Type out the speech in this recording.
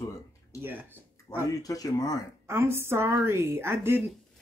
Yes. Why are you touching mine? I'm sorry. I didn't.